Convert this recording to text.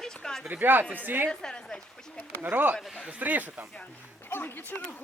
Ребят, це всі? Зараз, зайчик, почекай. Народ, быстріше там.